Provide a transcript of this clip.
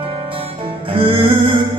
그.